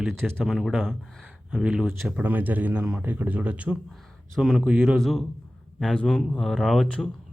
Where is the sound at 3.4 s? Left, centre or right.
Right.